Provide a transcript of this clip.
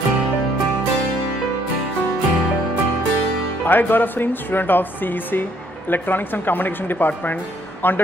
I, Gaurav Sareen, student of CEC, Electronics and Communication Department, under